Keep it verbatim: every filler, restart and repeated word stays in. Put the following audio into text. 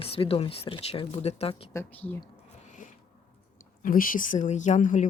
Свідомість втрачаю, буде так і так є. Вищі сили, янголів.